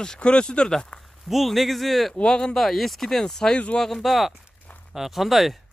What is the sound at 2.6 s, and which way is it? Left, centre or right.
Speech, centre.